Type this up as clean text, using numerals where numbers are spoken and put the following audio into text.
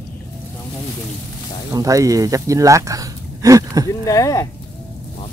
Không thấy gì, chắc dính lát. Dính đế.